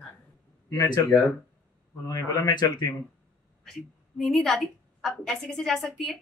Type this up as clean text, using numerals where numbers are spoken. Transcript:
मैं चल, उन्होंने बोला मैं चलती हूँ। अरे नहीं नहीं दादी, आप ऐसे कैसे जा सकती है?